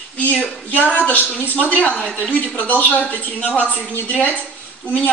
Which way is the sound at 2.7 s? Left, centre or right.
Left.